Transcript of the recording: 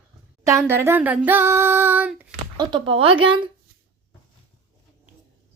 Dan, dan, dan, dan, dan! Oto bałagan.